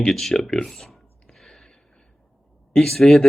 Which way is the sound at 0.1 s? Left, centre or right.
Centre.